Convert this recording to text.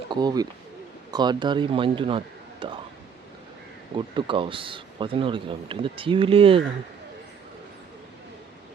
கோவில் கதாரி மஞ்சுநாத்தா good கவுஸ் 11 kilometre. இந்த தீவிலேயே.